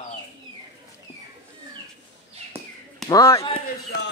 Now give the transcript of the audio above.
Mai.